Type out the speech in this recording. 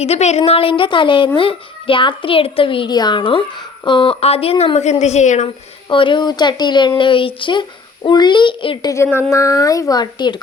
ഇത് പെരുന്നാളിന്റെ തലേന്ന് രാത്രി എടുത്ത വീഡിയോ ആണോ. ആദ്യം നമുക്ക് എന്ത് ചെയ്യണം, ഒരു ചട്ടിയിൽ എണ്ണ ഒഴിച്ച് ഉള്ളി ഇട്ടിട്ട് നന്നായി വാട്ടിയെടുക്കണം.